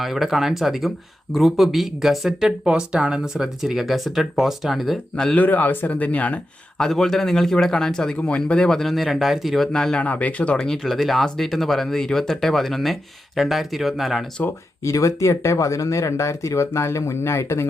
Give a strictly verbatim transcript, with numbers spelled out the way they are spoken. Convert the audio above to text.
ഇവിടെ കാണാൻ സാധിക്കും, group B gazetted post ആണെന്ന് ശ്രദ്ധിച്ചിരിക്കുക. ഗസറ്റഡ് പോസ്റ്റ് ആണിത്. നല്ലൊരു അവസരം തന്നെയാണ്. അതുപോലെ തന്നെ നിങ്ങൾക്ക് ഇവിടെ കാണാൻ സാധിക്കും, ഒൻപത് പതിനൊന്ന് രണ്ടായിരത്തി ഇരുപത്തിനാലിലാണ് അപേക്ഷ തുടങ്ങിയിട്ടുള്ളത്. ലാസ്റ്റ് ഡേറ്റ് എന്ന് പറയുന്നത് ഇരുപത്തെട്ട് പതിനൊന്ന് രണ്ടായിരത്തി ഇരുപത്തിനാലാണ്. സോ ഇരുപത്തിയെട്ട് പതിനൊന്ന് രണ്ടായിരത്തി ഇരുപത്തിനാലിന് മുന്നായിട്ട് നിങ്ങൾ.